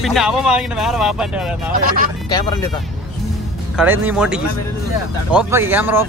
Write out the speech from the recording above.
പിന്നെ അവൻ വാങ്ങിന വേറെ വാപ്പാന്റെ ക്യാമറ കടയിൽ നീ മോട്ടിക്ക് ഓഫാക്കി, ക്യാമറ.